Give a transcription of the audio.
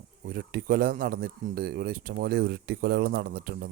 ഉരുട്ടിക്കൊല നടന്നിട്ടുണ്ട് ഇവിടെ, ഇഷ്ടംപോലെ ഉരുട്ടിക്കൊലകൾ നടന്നിട്ടുണ്ട്.